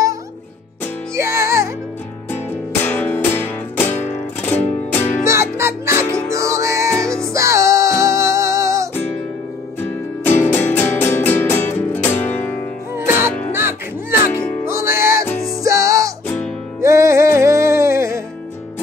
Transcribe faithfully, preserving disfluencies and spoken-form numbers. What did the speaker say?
Yeah. Knock, knock, knocking on heaven's door. Knock, knock, knocking on heaven's door. Yeah.